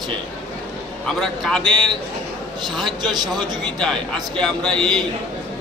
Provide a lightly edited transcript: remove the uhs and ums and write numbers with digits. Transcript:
আমরা কাদের সাহায্য সহযোগিতায় আজকে আমরা এই